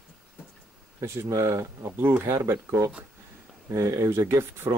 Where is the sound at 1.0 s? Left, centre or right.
Right.